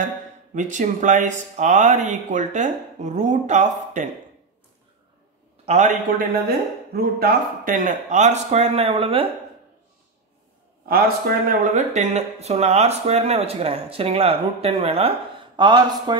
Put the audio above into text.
Which implies r equal to root of 10. R equal to என்னது? Root of 10. R ஸ்கொயர்னா எவ்வளவு? R ஸ்கொயர்னா எவ்வளவு? 10. So நான் R ஸ்கொயர்னே வச்சுக்கிறேன், சரிங்களா? ரூட் 10 வேணாம். R square.